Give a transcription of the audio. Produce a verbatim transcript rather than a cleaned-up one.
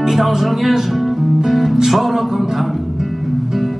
Idą żołnierze czworokątami.